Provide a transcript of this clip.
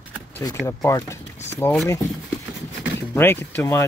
Take it apart slowly. If you break it too much,